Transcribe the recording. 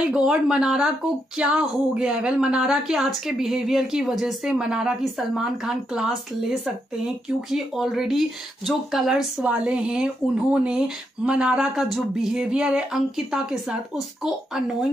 God, Mannara को क्या हो गया है? वेल, मनारा के आज के बिहेवियर की वजह से मनारा की सलमान खान क्लास ले सकते हैं, क्योंकि ऑलरेडी जो कलर्स वाले हैं उन्होंने मनारा का जो बिहेवियर है अंकिता के साथ उसको अनोइंग।